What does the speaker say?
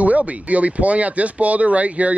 Will be. You'll be pulling out this boulder right here.